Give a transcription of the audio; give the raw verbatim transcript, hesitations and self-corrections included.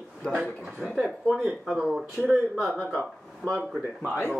出しておきますね。で、ここにあの黄色い、まあなんかマークで、まあ、